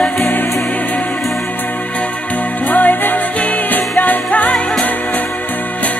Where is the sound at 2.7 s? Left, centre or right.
Left.